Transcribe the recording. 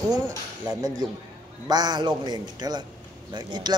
Uống là nên dùng 3 lon liền trở lên. Đấy, ít lắm.